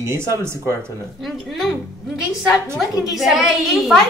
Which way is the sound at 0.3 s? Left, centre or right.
Right.